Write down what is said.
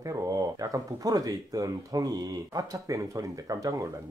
상태로 약간 부풀어져 있던 통이 압착되는 소리인데 깜짝 놀랐네요.